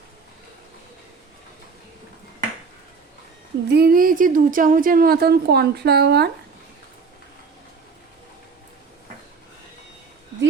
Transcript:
দিয়ে নিয়েছি 2 চামচের মতন কর্নফ্লাওয়ার। দিয়ে